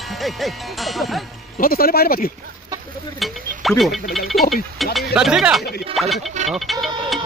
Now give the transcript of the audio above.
वो दस्ताने पाए बच गए। क्यों? राजू ठीक है। हाँ।